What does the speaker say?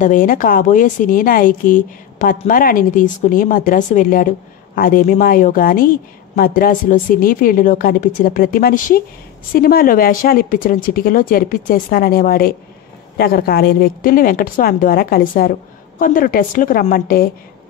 అందమైన కాబోయే సినీ నాయకి పద్మారాణిని తీసుకుని మద్రాసు వెళ్ళాడు. అదేమి మాయో గాని మద్రాసులో సినీ ఫీల్డ్లో కనిపించిన ప్రతి మనిషి సినిమాలో వేషాలు ఇప్పించడం చిటికలో జరిపించేస్తాననేవాడే. రకరకాలైన వ్యక్తుల్ని వెంకటస్వామి ద్వారా కలిశారు. కొందరు టెస్టులకు రమ్మంటే